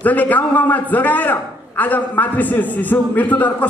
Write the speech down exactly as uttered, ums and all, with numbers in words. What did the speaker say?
जसले गाउँ गाउँमा जगाएर आज मातृ शिशु मृत्युदर।